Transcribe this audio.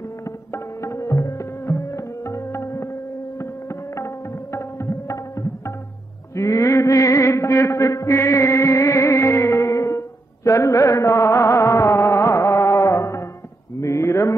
चीरी जिसकी चलना नीर।